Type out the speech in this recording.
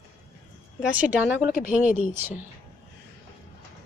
গাছের ডানাগুলোকে ভেঙে দিয়েছে।